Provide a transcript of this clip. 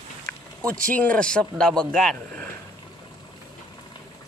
Ucing resep dabegan.